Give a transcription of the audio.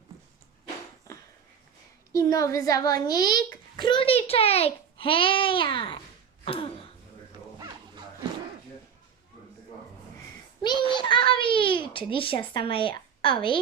I nowy zawodnik, króliczek. Heja! Mini Owi, czyli siostra mojej Owi.